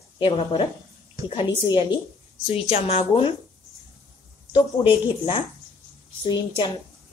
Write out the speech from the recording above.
हे बघा, परत ही खाली सुई आली, सुईच्या मागून तो पुढे घेतला, सुईच्या.